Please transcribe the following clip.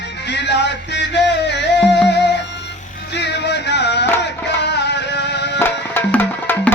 दिला तिने जीवनाकार.